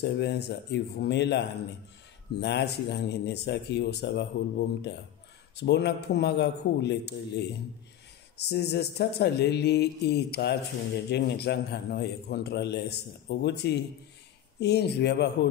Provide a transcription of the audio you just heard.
Sebenza ivumelane nathi kanye nesakhiwo sabaholi bomdabu. Sibona kuphuma kakhulu eceleni. Size sithatha leli igxathu nje njengenhlangano yeContralesa ukuthi indlu yabaholi.